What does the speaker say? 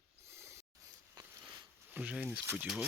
Вже й не сподівався.